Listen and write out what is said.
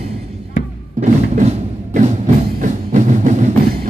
(no speech)